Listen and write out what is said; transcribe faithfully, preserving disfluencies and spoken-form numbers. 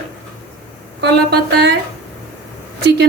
কলা পাতায় চিকেন।